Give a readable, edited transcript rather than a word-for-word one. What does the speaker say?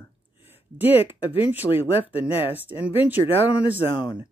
Dick eventually left the nest and ventured out on his own.